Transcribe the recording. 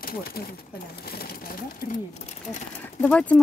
Вот, смотрите, поляночка такая, да, прелесть. Давайте мы.